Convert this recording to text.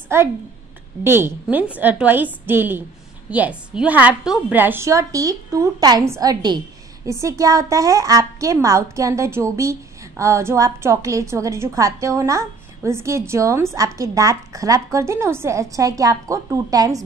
A day means twice daily. Yes, you have to brush your teeth 2 times a day. इससे क्या होता है, आपके माउथ के अंदर जो भी जो आप चॉकलेट्स वगैरह जो खाते हो ना, उसके जर्म्स आपके दांत खराब कर देना। उससे अच्छा है कि आपको 2 टाइम्स।